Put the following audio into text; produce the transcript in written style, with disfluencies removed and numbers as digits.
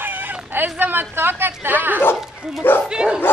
איזה מתוק אתה! הוא מקסים.